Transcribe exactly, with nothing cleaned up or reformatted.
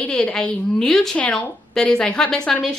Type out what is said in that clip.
A new channel that is a Hot Mess on a Mission.